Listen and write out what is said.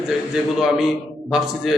যেগুলো আমি ভাবছি যে।